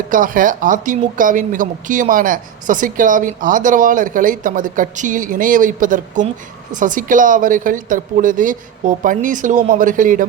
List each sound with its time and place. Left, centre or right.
0.1 s speech: right